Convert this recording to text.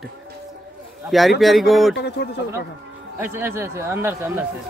प्यारी प्यारी गोट। ऐसे ऐसे ऐसे अंदर से अंदर से।